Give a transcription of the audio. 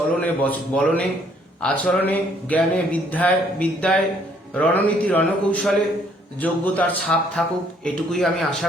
চলনে বলনে, আচরণে, জ্ঞানে, বিদ্যায়, রণনীতি রণকৌশলে যোগ্যতার ছাপ থাকুক, এটুকুই আমি আশা।